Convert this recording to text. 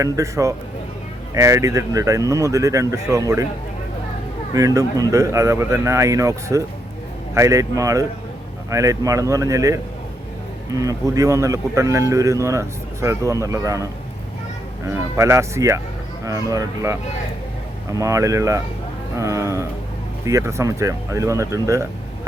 2 show add ചെയ്തിട്ടുണ്ട് കേട്ടോ. ഇന്ന് മുതൽ 2 ഷോയും കൂടി വീണ്ടും ഉണ്ട്. അതേപോലെ തന്നെ ഐനോക്സ്, ഹൈലൈറ്റ് മാൾ എന്ന് പറഞ്ഞാൽ പുതിയ വന്നുള്ള കുട്ടനല്ലൂർ എന്ന് പറഞ്ഞ സ്ഥലത്ത് വന്നുള്ളതാണ്. പലാസിയ എന്ന് പറഞ്ഞിട്ടുള്ള മാളിലുള്ള തിയേറ്റർ സമുച്ചയം അതിൽ വന്നിട്ടുണ്ട്.